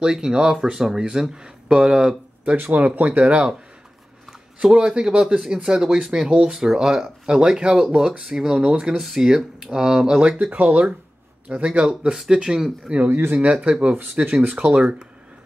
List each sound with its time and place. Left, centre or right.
0.0 s speech: centre
2.5 s speech: right
2.8 s speech: right
4.6 s speech: centre
8.6 s speech: right
9.0 s speech: centre
10.5 s speech: right
11.5 s speech: right
12.4 s speech: centre
12.9 s speech: right